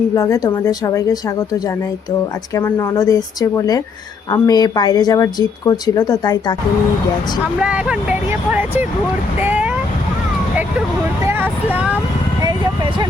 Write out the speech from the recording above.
ব্লগে তোমাদের সবাইকে স্বাগত জানাই। তো আজকে আমার ননদ এসছে বলে মেয়ে বাইরে যাওয়ার জিদ করছিল, তো তাই তাকে নিয়ে গেছি। আমরা এখন বেরিয়ে পড়েছি ঘুরতে, একটু ঘুরতে আসলাম। এই যে পেছনে।